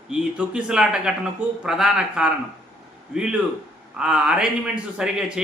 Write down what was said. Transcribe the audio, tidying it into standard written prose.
ఈ తొక్కిసలాట ఘటనకు ప్రధాన కారణం. వీళ్ళు ఆ అరేంజ్మెంట్స్ సరిగా.